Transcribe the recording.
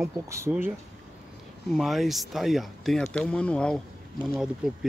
Um pouco suja, mas tá aí, ó. Tem até o manual do proprietário.